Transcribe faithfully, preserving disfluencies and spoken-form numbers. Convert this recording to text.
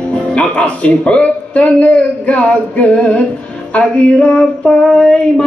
Nakasingpet ta nagaget, agirapay.